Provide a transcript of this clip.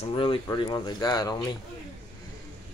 Some really pretty ones, they died on me.